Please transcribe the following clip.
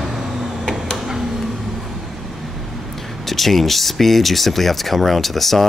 To change speed, you simply have to come around to the side.